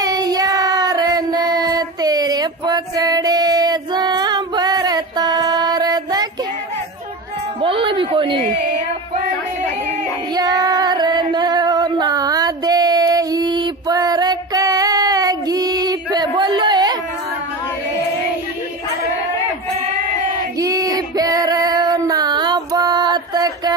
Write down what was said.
यार न तेरे पकड़े जा भरतार देखे। बोलना भी कोनी। यार न ना देई पर गी पे बोलो ए। गी फेर ना बात।